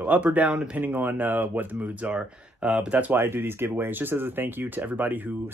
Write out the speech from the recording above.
Up or down, depending on what the moods are. But that's why I do these giveaways, just as a thank you to everybody who